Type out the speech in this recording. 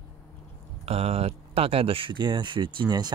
大概的时间是今年夏。